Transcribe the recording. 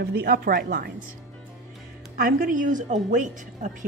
Of the upright lines. I'm going to use a weight up here.